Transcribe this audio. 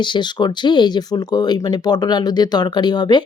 শেষ করছি। এই যে ফুলকপি মানে পটল আলু দিয়ে তরকারি হবে।